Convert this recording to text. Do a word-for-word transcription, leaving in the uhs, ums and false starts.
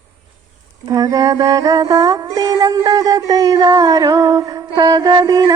തകതകതാത്തിനന്തകത്തെയ്താരോ തകതിന.